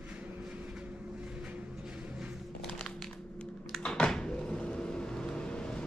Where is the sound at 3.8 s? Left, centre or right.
Centre.